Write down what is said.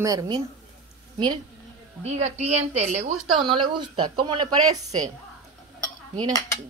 Miren, miren. Diga, cliente, ¿le gusta o no le gusta? ¿Cómo le parece? Miren.